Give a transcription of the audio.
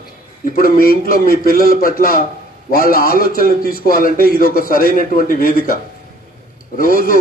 ఇప్పుడు మీ ఇంట్లో మీ పిల్లల పట్ల వాళ్ళ ఆలోచనలు తీసుకోవాలంటే ఇది ఒక సరైనటువంటి వేదిక. రోజు.